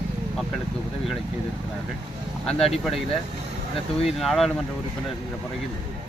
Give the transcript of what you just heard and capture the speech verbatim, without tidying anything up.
மக்களுக்கு உதவிகளை செய்திருக்கிறார்கள். அந்த அடிப்படையில் இந்த தொகுதியின் நாடாளுமன்ற உறுப்பினர் என்கிற முறையில்.